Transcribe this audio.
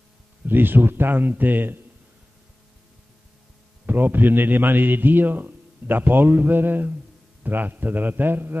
Risultante proprio nelle mani di Dio, da polvere tratta dalla terra.